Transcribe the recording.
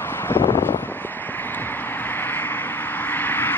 (no speech)